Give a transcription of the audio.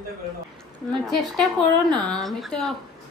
না, চেষ্টা করো না, আমি তো